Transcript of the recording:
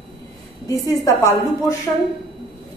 This is the pallu portion.